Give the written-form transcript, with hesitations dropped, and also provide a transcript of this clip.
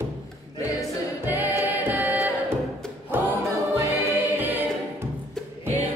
There's a better home awaiting in.